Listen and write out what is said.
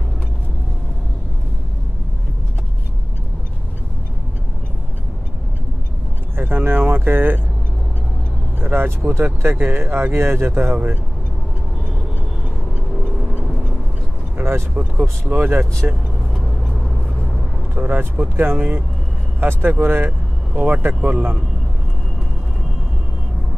এখানে আমাকে রাজপুতের থেকে আগিয়ে যেতে হবে। রাজপুত খুব স্লো যাচ্ছে, তো রাজপুতকে আমি আস্তে করে ওভারটেক করলাম।